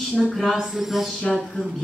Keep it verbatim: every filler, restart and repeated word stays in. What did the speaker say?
На красных площадках.